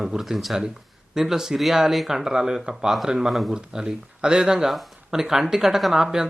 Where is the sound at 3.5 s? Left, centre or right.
Centre.